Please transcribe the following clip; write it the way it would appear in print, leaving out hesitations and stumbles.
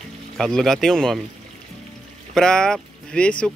Cada lugar tem um nome. Pra ver se eu